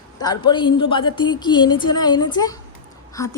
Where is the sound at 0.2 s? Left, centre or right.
Centre.